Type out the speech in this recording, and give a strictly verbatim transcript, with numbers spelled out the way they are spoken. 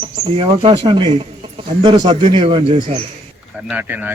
ఈ అవకాశాన్ని అందరూ సద్వినియోగం చేశారు. కర్ణాటక.